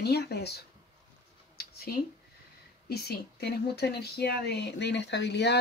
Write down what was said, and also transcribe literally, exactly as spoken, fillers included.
Venías de eso, ¿sí? Y sí, tienes mucha energía de, de inestabilidad.